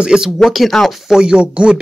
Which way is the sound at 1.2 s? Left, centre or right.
Right.